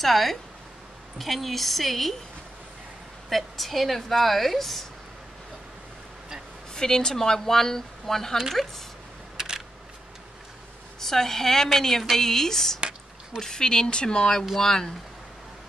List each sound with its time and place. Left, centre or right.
0.0 s speech: centre
3.3 s speech: centre
6.7 s a woman's voice: centre
9.4 s a sound: centre
11.0 s a woman's voice: centre